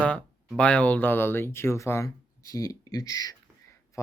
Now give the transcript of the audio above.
Bayağı oldu alalı. 2 yıl falan. 2 3.